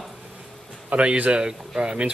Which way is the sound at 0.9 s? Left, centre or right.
Right.